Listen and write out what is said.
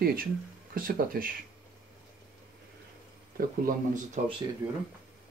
için kısık ateşte kullanmanızı tavsiye ediyorum.